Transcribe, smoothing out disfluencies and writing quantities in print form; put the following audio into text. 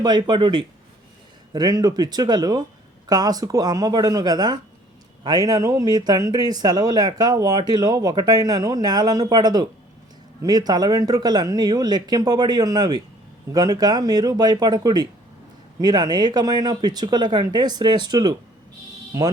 భయపడుడి. రెండు పిచ్చుకలు కాసుకు అమ్మబడును గదా? అయినను మీ తండ్రి సెలవు లేక వాటిలో ఒకటైనను నేలను పడదు. మీ తల వెంట్రుకలన్నీ లెక్కింపబడి ఉన్నవి గనుక మీరు భయపడకుడి. మీరు అనేకమైన పిచ్చుకల కంటే శ్రేష్ఠులు.